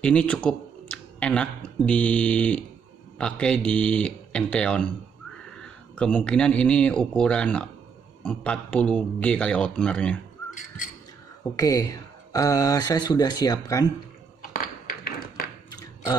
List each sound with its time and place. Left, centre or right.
0.0 s a man's voice: centre
5.9 s a man's voice: centre
11.5 s speech: centre
14.4 s tap: left